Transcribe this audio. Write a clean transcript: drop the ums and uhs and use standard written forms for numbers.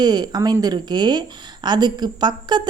அமைந்திருக்கு. அதுக்கு பக்கத்தில்.